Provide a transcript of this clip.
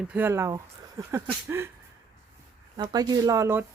เพื่อนเรา เราก็ยืนรอรถ